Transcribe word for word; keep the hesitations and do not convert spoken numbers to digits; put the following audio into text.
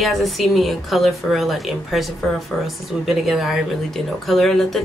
He hasn't seen me in color for real, like in person for real, for real. Since we've been together, I ain't really did no color or nothing.